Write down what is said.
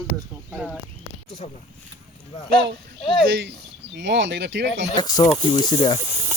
যেই মন এটা ঠিক রাখতাম। 100 কি হইছে রে।